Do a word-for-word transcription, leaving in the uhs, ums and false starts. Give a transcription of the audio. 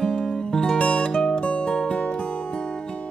(no speech)